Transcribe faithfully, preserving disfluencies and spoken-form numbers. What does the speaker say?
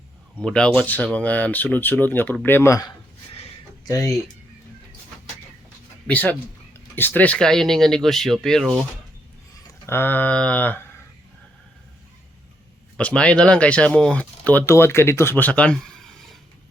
Mudawat sa mga sunod-sunod nga problema. Kay bisag stress kaayo ni nga negosyo, pero ah mas maayo na lang kaysa mo tuwad-tuwad ka dito sa basakan.